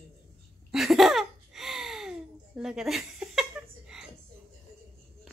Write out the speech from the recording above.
Look at that.